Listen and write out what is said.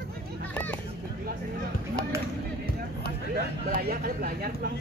Belayar, kada belayar pulang.